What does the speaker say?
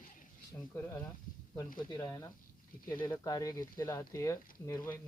शंकर गणपती रायांना की केलेलं कार्य घेतलेलं हाती निर्भय.